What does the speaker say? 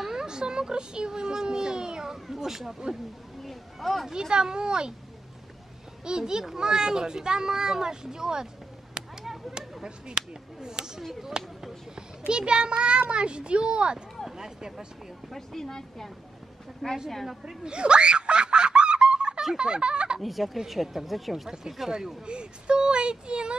Ну, самый красивый момент. Иди домой. Иди к маме, тебя мама ждет. Пошлите. Тебя мама ждет. Настя, пошли. Пошли, Настя. Катя. Тихо. Нельзя кричать так. Зачем же так кричать? Говорю. Стойте, ну.